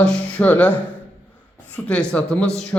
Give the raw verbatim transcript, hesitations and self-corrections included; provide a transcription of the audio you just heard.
Şöyle su tesisatımız şöyle.